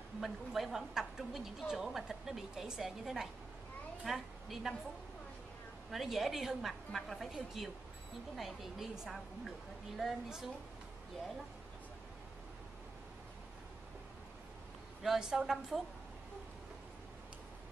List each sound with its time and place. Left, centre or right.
0.2 s a woman's voice: centre
5.9 s a woman's voice: centre
15.0 s speech: centre